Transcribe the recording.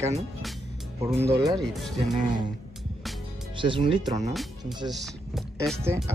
Por $1 y pues tiene, pues es un litro, ¿no? Entonces, este.